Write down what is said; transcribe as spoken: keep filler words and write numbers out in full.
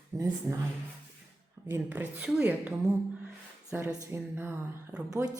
Не знаю. Він працює, тому зараз він на роботі.